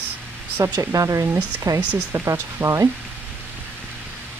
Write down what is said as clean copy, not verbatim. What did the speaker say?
Subject matter in this case is the butterfly.